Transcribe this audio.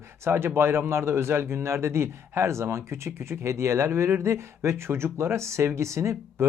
Sadece bayramlarda, özel günlerde değil, her zaman küçük küçük hediyeler verirdi ve çocuklara sevgisini